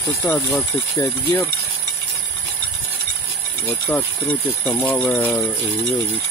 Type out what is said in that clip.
Частота 25 Гц. Вот так крутится малая звездочка.